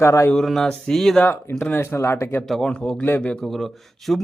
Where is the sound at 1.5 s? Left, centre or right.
Left.